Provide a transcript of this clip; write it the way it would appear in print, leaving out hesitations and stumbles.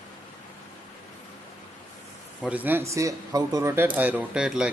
What is that? See how to rotate? I rotate like.